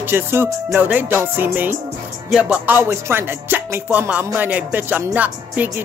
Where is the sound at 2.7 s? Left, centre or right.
Right.